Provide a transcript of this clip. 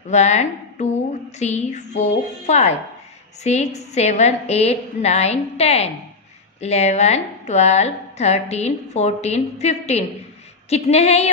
1 2 3 4 5 6 7 8 9 10 11 12 13 14 15। कितने हैं ये?